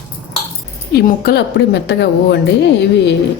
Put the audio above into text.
ఈ ముక్కలు అప్పుడే మెత్తగా అవ్వండి, ఇవి.